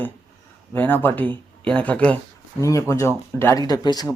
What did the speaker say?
வேணா பாட்டி, எனக்காக நீங்கள் கொஞ்சம் டேடிக்கிட்ட பேசுங்க.